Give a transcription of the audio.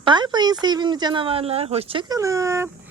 Bay bay sevimli canavarlar. Hoşçakalın.